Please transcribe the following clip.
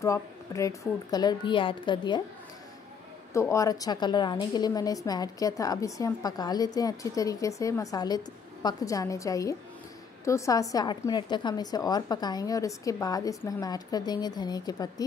Drop red food colour भी add कर दिया है, तो और अच्छा कलर आने के लिए मैंने इसमें ऐड किया था। अब इसे हम पका लेते हैं अच्छी तरीके से, मसाले पक जाने चाहिए। तो 7 से 8 मिनट तक हम इसे और पकाएंगे और इसके बाद इसमें हम ऐड कर देंगे धनिया की पत्ती।